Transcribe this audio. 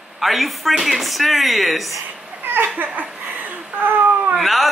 Are you freaking serious? Oh. Now